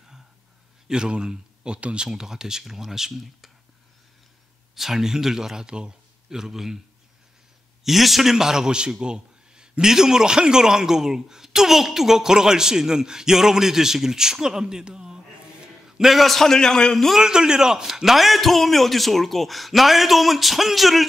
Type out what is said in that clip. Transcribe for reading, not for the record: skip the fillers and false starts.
여러분은 어떤 성도가 되시기를 원하십니까? 삶이 힘들더라도 여러분 예수님 바라보시고 믿음으로 한 걸음 한 걸음 뚜벅뚜벅 걸어갈 수 있는 여러분이 되시기를 축원합니다. 내가 산을 향하여 눈을 들리라. 나의 도움이 어디서 올고 나의 도움은 천지를